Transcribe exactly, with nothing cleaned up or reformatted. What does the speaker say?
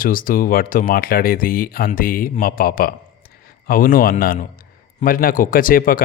చూస్తూ వాటితో మాట్లాడేది అంది మా పాప. అవును అన్నాను. మరి నాకు ఒక్క చేప.